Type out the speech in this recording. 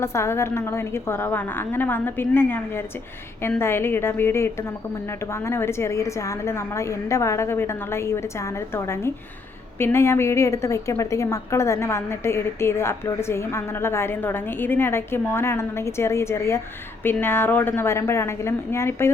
സഹകരണങ്ങളും എനിക്ക് കുറവാണ്. അങ്ങനെ വന്ന് പിന്നെ ഞാൻ വിചാരിച്ച് എന്തായാലും ഇടാം, വീഡിയോ ഇട്ട് നമുക്ക് മുന്നോട്ട് പോകാം. അങ്ങനെ ഒരു ചെറിയൊരു ചാനൽ നമ്മൾ എന്റെ വാടക വീടെന്നുള്ള ഈ ഒരു ചാനൽ തുടങ്ങി. പിന്നെ ഞാൻ വീഡിയോ എടുത്ത് വെക്കുമ്പോഴത്തേക്കും മക്കൾ തന്നെ വന്നിട്ട് എഡിറ്റ് ചെയ്ത് അപ്ലോഡ് ചെയ്യും. അങ്ങനെയുള്ള കാര്യം തുടങ്ങി. ഇതിനിടയ്ക്ക് മോനാണെന്നുണ്ടെങ്കിൽ ചെറിയ ചെറിയ പിന്നെ റോഡിൽ നിന്ന് വരുമ്പോഴാണെങ്കിലും ഞാനിപ്പോൾ ഇത്.